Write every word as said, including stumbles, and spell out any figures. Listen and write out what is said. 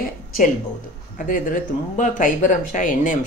ಚೆಲ್ಬೋದು. ಆದರೆ ಇದರಲ್ಲಿ ತುಂಬ ಫೈಬರ್ ಅಂಶ, ಎಣ್ಣೆ ಅಂಶ.